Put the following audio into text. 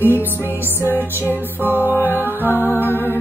Keeps me searching for a heart.